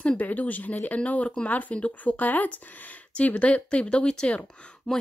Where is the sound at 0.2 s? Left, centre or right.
Left.